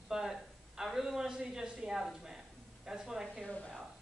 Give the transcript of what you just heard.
But I really want to see just the outage map. That's what I care about.